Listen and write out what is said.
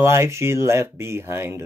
Life she left behind.